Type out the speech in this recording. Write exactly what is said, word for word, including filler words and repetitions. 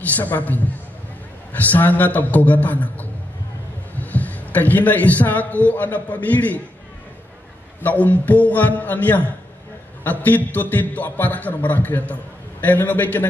Isa papin sangat ang kugatan ako. Kagina isa ko ana pamili na umpungan anya at tito-tito apara ka na marakya tao. Eh, ano ba?